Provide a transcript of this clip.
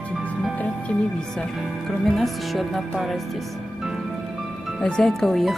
Смотрят телевизор. Кроме нас еще одна пара здесь. Хозяйка уехала.